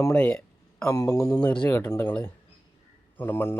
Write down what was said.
നമ്മുടെ അമ്പംകുന്ന് നേർച്ച കേട്ടിട്ടുണ്ട് നിങ്ങൾ? നമ്മുടെ.